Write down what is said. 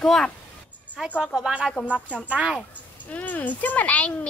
គាត់ហើយគាត់ក៏បានឲ្យកំណត់ខ្ញុំដែរ អឺចឹងមិនឯង។